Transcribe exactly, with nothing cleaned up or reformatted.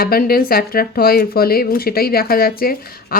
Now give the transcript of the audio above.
Abundance attract হয় এর ফলে এবং সেটাই দেখা যাচ্ছে।